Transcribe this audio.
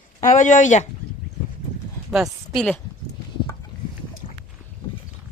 આ બાજુ આવી જા, બસ પી લે.